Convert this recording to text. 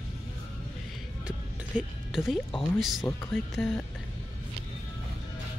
Do they always look like that?